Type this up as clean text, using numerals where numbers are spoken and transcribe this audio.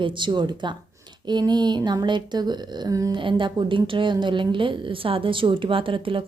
വെച്ച് കൊടുക്കാം. ഇനി നമ്മളെടുത്ത് എന്താ പുഡിംഗ് ട്രേ ഒന്നും ഇല്ലെങ്കിൽ സാധാ ചോറ്റുപാത്രത്തിലൊക്കെ.